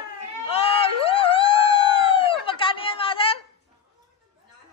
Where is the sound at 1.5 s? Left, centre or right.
Right.